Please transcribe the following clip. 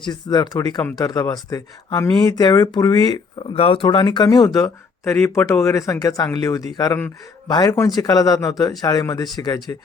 जर थोडी कमतरता भासते. आम्ही त्यावेळी पूर्वी गाव थोडं आणि कमी होतं, तरी पट वगैरे संख्या चांगली होती, कारण बाहेर कोण शिकायला जात नव्हतं, शाळेमध्येच शिकायचे.